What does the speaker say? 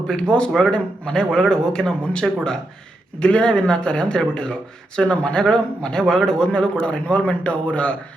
Big boss ಒಳಗಡೆ, ಮನೆ ಒಳಗಡೆ ಹೋಗೋಕ್ಕಿಂತ ಮುಂಚೆ ಕೂಡ ಗಿಲ್ಲಿನೇ ವಿನ್ ಆಗ್ತಾರೆ ಅಂತ ಹೇಳ್ಬಿಟ್ಟಿದ್ರು. ಸೊ ಇನ್ನು ಮನೆ ಒಳಗಡೆ ಹೋದ್ಮೇಲೂ ಕೂಡ ಅವ್ರ ಇನ್ವಾಲ್ವ್ಮೆಂಟ್, ಅವರ.